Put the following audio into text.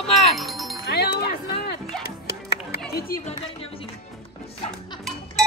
Mas. Ayo Mas, semangat. Cici belajarin habis ini.